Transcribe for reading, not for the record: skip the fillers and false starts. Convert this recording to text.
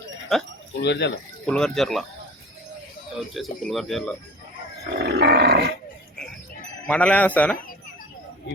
పుల్గర్జర్ల. పుల్గర్జర్ల వచ్చేసి పుల్గర్జర్ల మండలం వస్తానా?